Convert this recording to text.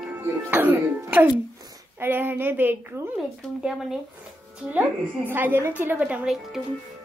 আর এখানে বেডরুমটা মানে ছিল সাজানো ছিল, বাট আমরা একটু।